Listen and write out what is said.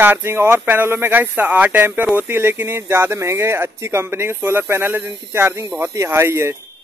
Charging और पैनलों में गाइस 8 एम्पियर होती है, लेकिन ये ज़्यादा महंगे अच्छी कंपनी के सोलर पैनल है जिनकी चार्जिंग बहुत ही हाई है।